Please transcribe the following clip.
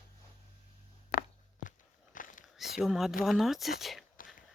7:12.